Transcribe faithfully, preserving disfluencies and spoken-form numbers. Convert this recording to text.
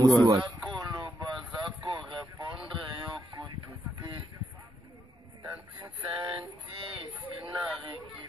Koloba za korépondre yo kutu te. Tantine Sainti sina.